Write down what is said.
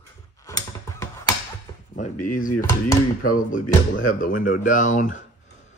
Might be easier for you. You'd probably be able to have the window down.